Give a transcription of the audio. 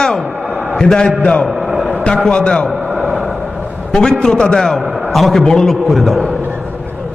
দাও, হেদায়েত দাও, তাকওয়া দাও, পবিত্রতা দাও, আমাকে বড় লোক করে দাও।